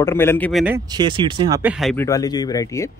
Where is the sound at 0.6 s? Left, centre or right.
Centre.